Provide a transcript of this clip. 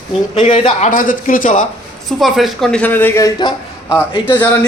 এই গাড়িটা 8000 কিলো চলা, সুপার ফ্রেশ কন্ডিশনের এই গাড়িটা। এইটা যারা।